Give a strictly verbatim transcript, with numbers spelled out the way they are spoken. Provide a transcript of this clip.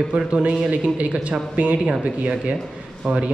Paper तो नहीं है लेकिन एक अच्छा पेंट यहाँ पे किया गया है। और।